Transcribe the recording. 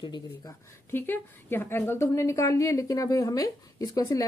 Degree का। ठीक है, यह एंगल तो हमने निकाल लिया, लेकिन अब हमें इसको ऐसे।